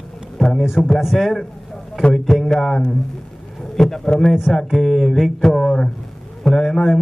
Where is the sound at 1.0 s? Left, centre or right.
Centre.